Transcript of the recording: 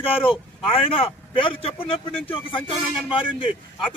గారు ఆయన పేరు చెప్పినప్పటి నుంచి ఒక సంచలనంగా మారింది.